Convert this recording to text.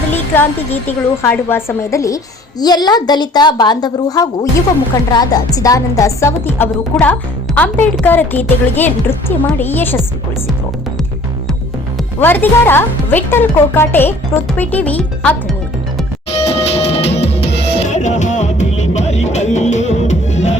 ಕ್ರಾಂತಿ ಗೀತೆಗಳು ಹಾಡುವ ಸಮಯದಲ್ಲಿ ಎಲ್ಲ ದಲಿತ ಬಾಂಧವರು ಹಾಗೂ ಯುವ ಮುಖಂಡರಾದ ಚಿದಾನಂದ ಸವದಿ ಅವರು ಕೂಡ ಅಂಬೇಡ್ಕರ್ ಗೀತೆಗಳಿಗೆ ನೃತ್ಯ ಮಾಡಿ ಯಶಸ್ವಿಗೊಳಿಸಿದರು. ವರದಿಗಾರ ವಿಠಲ್ ಕೋಕಾಟೆ, ಪೃಥ್ವಿ ಟಿವಿ, ಅಥಣಿ. ಹಾಕಿಲಿ ಬರಿ ಕಲ್ಲು.